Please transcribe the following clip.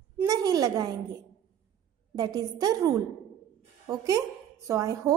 नहीं लगाएंगे। That is the rule. Okay, so I hope.